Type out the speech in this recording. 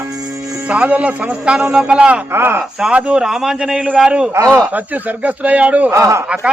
సాధువుల సంస్థానం లోపల సాధు రామాంజనేయులు గారు సత్య స్వర్గస్థులయ్యాడు.